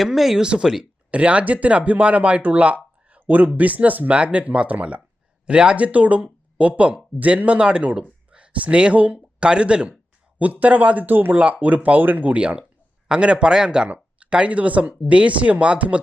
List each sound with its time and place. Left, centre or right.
0.0 s speech: centre
0.3 s speech: right
1.1 s speech: right
4.1 s speech: right
8.3 s a sound: right
8.8 s speech: right
9.1 s speech: right
10.3 s speech: right
11.3 s speech: right
12.4 s a man's voice: right